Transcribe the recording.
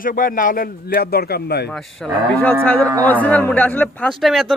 দর্শক ভাই, না হলে লেয়ার দরকার নাই। মাশাআল্লাহ, বিশাল সাইজের অরিজিনাল মুন্ডি। আসলে ফার্স্ট টাইম এত।